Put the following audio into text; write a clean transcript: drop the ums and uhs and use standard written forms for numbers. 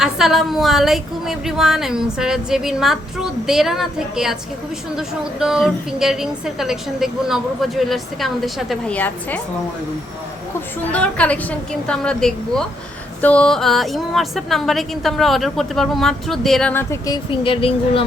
আসসালামু আলাইকুম এভরিওয়ান, আমি মুসারাত জেবিন। মাত্র 1.5 আনা থেকে আজকে খুবই সুন্দর সুন্দর ফিঙ্গার রিংসের কালেকশন দেখবো নবরূপা জুয়েলার্স থেকে। আমাদের সাথে ভাইয়া আছে। আসসালামু আলাইকুম। খুব সুন্দর কালেকশন কিন্তু আমরা দেখব। তো ইমো হোয়াটসঅ্যাপ নাম্বারে কিন্তু আমরা অর্ডার করতে পারবো। মাত্র 1.5 আনা থেকে ফিঙ্গার রিংগুলো।